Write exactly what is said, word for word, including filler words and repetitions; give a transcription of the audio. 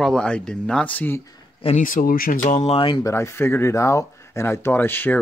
Problem. I did not see any solutions online, but I figured it out and I thought I'd share.